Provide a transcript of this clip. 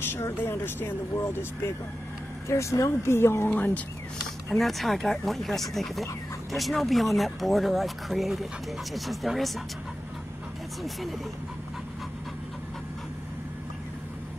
Sure they understand the world is bigger. There's no beyond, and that's how I want you guys to think of it. There's no beyond that border I've created. It's just there isn't. That's infinity.